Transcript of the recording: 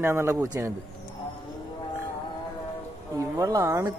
എന്നുള്ള പൂച്ചയാണിത്. ഇവളാണ്.